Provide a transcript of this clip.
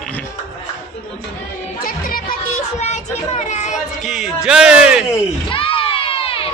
छत्रपती शिवाजी महाराज की जय.